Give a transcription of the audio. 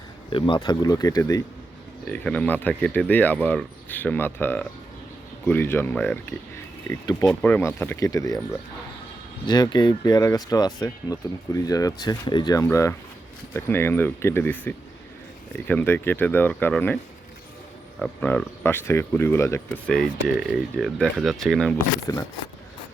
এই মাথাগুলো কেটে দিই, এখানে মাথা কেটে দিই, আবার সে মাথা কুড়ি জন্মায় আর কি। একটু পরপরে মাথাটা কেটে দিই আমরা। যাই হোক, এই পেয়ারা গাছটাও আছে, নতুন কুড়ি জাগাচ্ছে। এই যে আমরা দেখেন এখান থেকে কেটে দিচ্ছি, এখান থেকে কেটে দেওয়ার কারণে আপনার পাশ থেকে কুড়িগুলো জাগতেছে। এই যে দেখা যাচ্ছে কিনা আমি বুঝতেছি না।